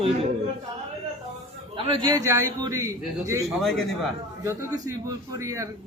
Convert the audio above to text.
আমরা যে যাই করি, যে সবাইকে নিবা, যত কিছু করি আর।